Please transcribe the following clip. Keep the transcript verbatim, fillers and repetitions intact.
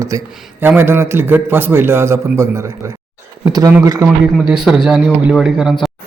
या मैदानातील गट पास बैल आज आपण बघणार आहे. मित्रांनो, गट क्रमांक एकमध्ये सर्जा आणि ओगलेवाडीकरांचा.